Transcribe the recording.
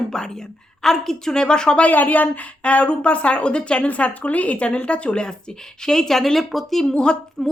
রুম্পা আরিয়ান, আর কিচ্ছু নেই। বা সবাই আরিয়ান রুম্পা ওদের চ্যানেল সার্চ করলেই এই চ্যানেলটা চলে আসছে। সেই চ্যানেলে প্রতি মুহূর্তে।